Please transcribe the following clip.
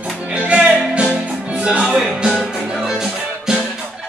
El bien, tú sabes.